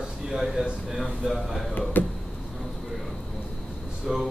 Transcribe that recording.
Cism.io. Sounds very So.